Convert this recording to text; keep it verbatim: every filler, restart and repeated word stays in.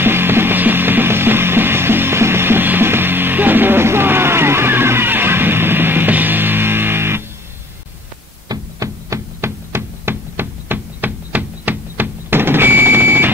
(no speech)